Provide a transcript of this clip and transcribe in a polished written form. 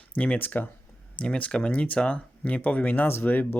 Niemiecka. Niemiecka mennica. Nie powiem jej nazwy, bo